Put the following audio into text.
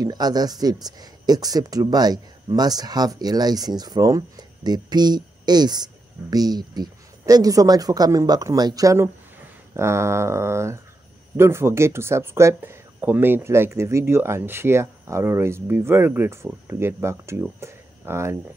In other states except Dubai must have a license from the PSBD. Thank you so much for coming back to my channel. Don't forget to subscribe, comment, like the video and share. I'll always be very grateful to get back to you. And